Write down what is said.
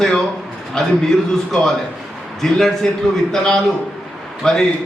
అది మీరు చూసుకోవాలి. జిల్లెడు చెట్లు విత్తనాలు మరి.